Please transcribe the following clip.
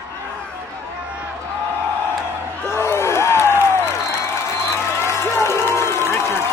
Richard.